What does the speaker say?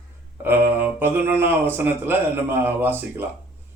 11ஆம் வசனத்தில் நம்ம வாசிக்கலாம்.